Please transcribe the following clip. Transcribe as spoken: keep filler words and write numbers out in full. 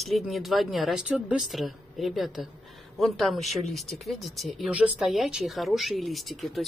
Последние два дня растет быстро, ребята. Вон там еще листик, видите? И уже стоячие хорошие листики. То есть